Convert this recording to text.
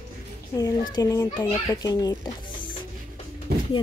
Miren, los tienen en talla pequeñitas. Y